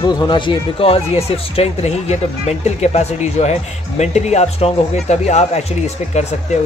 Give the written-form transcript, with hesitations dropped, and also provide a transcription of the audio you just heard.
होना चाहिए, because ये सिर्फ स्ट्रेंथ नहीं, ये तो मेंटल कैपेसिटी जो है, मेंटली आप स्ट्रांग हो गए तभी आप एक्चुअली इस पर कर सकते हो।